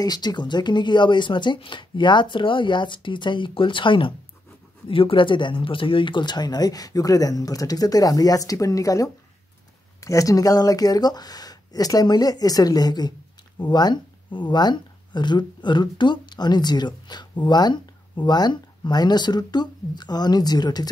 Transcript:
Stick हुन्छ, किनकि अब यसमा चाहिँ याच र याच टी चाहिँ इक्वल छैन। यो कुरा चाहिँ ध्यान दिनुपर्छ, यो इक्वल छैन है, यो कुरा ध्यान दिनुपर्छ, ठिक छ। त्यही हामीले याच टी पनि निकाल्यौँ। याच टी निकाल्नलाई के गरेको, यसलाई मैले यसरी लेखेको 1 1 √2 अनि 0 1 1 -√2 अनि 0, ठिक छ।